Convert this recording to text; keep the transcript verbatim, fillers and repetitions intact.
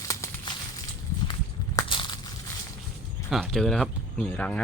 อ่าเจอแล้วครับ นี่รังครับ